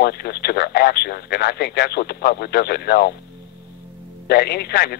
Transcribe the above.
To their actions, and I think that's what the public doesn't know. That anytime